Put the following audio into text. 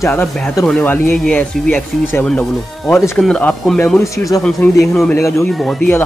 ज़्यादा बेहतर होने वाली है ये SUV XUV 700। और इसके अंदर आपको मेमोरी सीट्स का फंक्शन भी देखने को मिलेगा, जो कि बहुत ही ज़्यादा।